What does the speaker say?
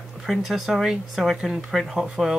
Printer, sorry, so I can print hot foil.